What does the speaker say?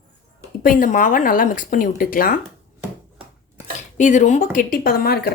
இப்போ இந்த மாவை நல்லா மிக்ஸ் பண்ணி விட்டுக்கலாம். இது ரொம்ப கெட்டி பதமாக இருக்கிற.